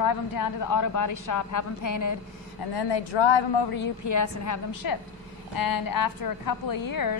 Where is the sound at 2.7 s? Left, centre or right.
Left.